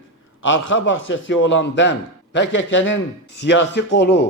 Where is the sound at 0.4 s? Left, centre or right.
Left.